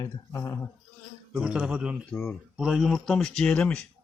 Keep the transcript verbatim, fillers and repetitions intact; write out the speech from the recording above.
Aha, aha. Öbür tarafa döndü. Doğru. Burayı yumurtlamış, ciğerlemiş.